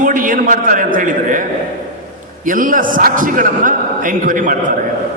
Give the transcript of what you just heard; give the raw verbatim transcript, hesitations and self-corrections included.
D ಏನು ಮಾಡ್ತಾರೆ ಅಂತ ಹೇಳಿದರೆ, ಎಲ್ಲ ಸಾಕ್ಷಿಗಳನ್ನು ಎನ್ಕ್ವೈರಿ ಮಾಡ್ತಾರೆ.